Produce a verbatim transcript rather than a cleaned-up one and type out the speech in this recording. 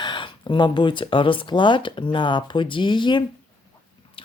Мабуть, розклад на події.